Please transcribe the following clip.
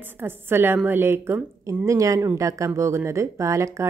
അസ്സലാമു അലൈക്കും. ഇന്ന് ഞാൻ ഉണ്ടാക്കാൻ പോകുന്നത് പാലക്കാട്.